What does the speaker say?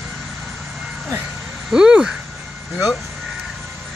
Ooh. Yep.